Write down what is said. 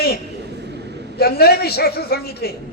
त्यांनाही मी शास्त्र सांगितले.